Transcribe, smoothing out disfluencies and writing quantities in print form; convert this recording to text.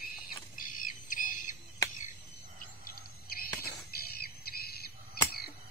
(no speech)